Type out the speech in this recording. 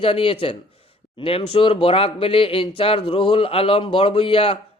জানিয়েছেন। নেমসুর বরাকভ্যালি ইনচার্জ রুহুল আলম বড়ভূইয়া।